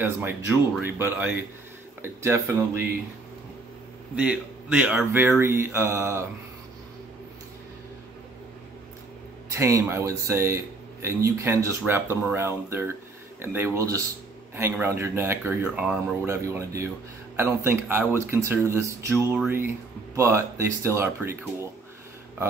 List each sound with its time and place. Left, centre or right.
0.0 s speech: centre
4.1 s speech: centre
9.6 s speech: centre